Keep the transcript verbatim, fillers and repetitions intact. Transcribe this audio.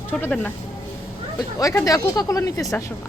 ছোটদের না, ওইখান থেকে কোকা কোলা নিতেছে, আসো।